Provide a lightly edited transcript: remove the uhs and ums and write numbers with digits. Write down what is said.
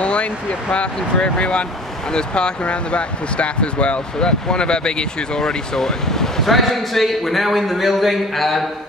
Plenty of parking for everyone, and there's parking around the back for staff as well. So that's one of our big issues already sorted. So as you can see, we're now in the building.